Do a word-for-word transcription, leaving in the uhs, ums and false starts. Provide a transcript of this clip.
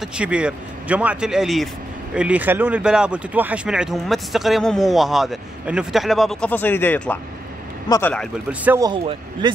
الكبير جماعة الاليف اللي يخلون البلابل تتوحش من عندهم ما تستقر يمهم هو هذا، انه فتح له باب القفص يريد يطلع، ما طلع البلبل. سوى هو.